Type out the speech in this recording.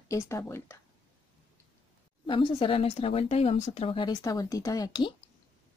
Esta vuelta. Vamos a cerrar nuestra vuelta y vamos a trabajar esta vueltita de aquí.